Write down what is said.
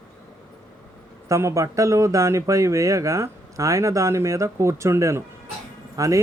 తమ బట్టలు దానిపై వేయగా ఆయన దాని మీద కూర్చుండెను అని.